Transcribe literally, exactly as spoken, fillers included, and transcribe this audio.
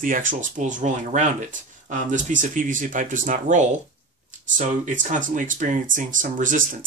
The actual spool's rolling around it. Um, this piece of P V C pipe does not roll, so it's constantly experiencing some resistance.